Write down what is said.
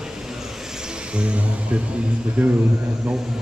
3:15 to go. We got Dalton.